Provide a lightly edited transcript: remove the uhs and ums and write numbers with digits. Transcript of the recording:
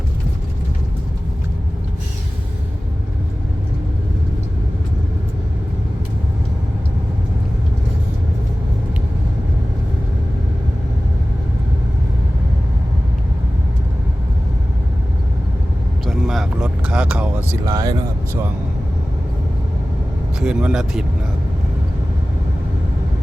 ส่วนมากรถขาเข้าก็สิหลายนะครับช่วง คืนวันอาทิตย์นะครับ